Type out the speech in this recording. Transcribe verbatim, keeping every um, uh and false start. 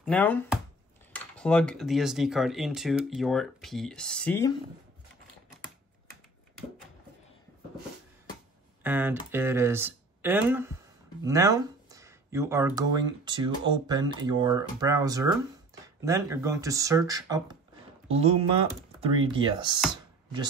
Now, plug the S D card into your P C. And it is in. Now, you are going to open your browser. Then you're going to search up Luma three D S. Just